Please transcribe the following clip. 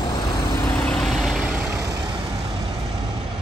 (no speech)